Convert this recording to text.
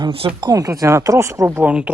Цепком тут я на трос пробував, ну.